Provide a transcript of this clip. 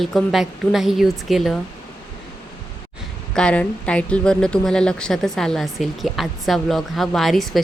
Welcome back to नाही use केलं, कारण टायटलवरनं तुम्हाला लक्षातच आलं असेल की आजचा व्लॉग हा वारी स्पेशल.